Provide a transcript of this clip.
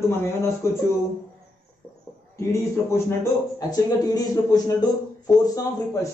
మనం ఏమని రాసుకోవచ్చు? TD is proportional to, యాక్చువల్గా TD is proportional to force of repulsion.